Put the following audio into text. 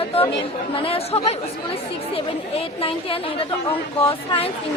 তো মানে সবাই স্কুলে 6, 7, 8, 9, 10 এটা তো অঙ্ক, সায়েন্স।